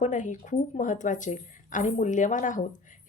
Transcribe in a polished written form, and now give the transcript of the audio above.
आपणही खूप महत्त्वाचे आणि मूल्यवान आहोत.